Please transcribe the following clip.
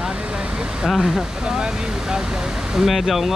हाँ, मैं जाऊंगा।